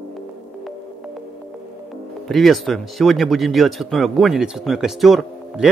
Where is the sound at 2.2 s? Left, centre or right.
Centre.